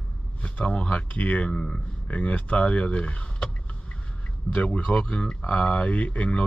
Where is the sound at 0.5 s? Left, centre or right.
Left.